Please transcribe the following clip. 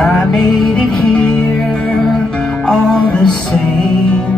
I made it here all the same.